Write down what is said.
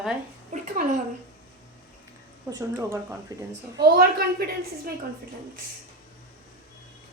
হয়। পরীক্ষা ভালো হবে। প্রচণ্ড over confidence. Over confidence is my confidence.